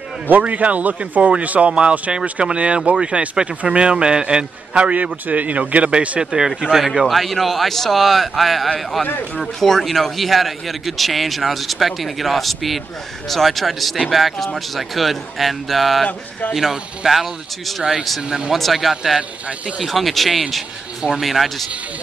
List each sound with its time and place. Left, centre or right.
0.4 s speech: right
1.7 s speech: right
4.9 s speech: right
6.3 s speech: centre
6.8 s a man's voice: centre
16.1 s speech: left
16.5 s a man's voice: centre